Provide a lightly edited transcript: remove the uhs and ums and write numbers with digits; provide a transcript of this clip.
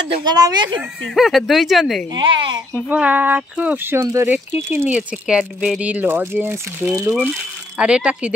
দোকান আমিও কিনছি। দুইজনে? হ্যাঁ। বাহ, খুব সুন্দর। কি কি নিয়েছে? Cadbury, lozenges, balloon, আর এটা কি?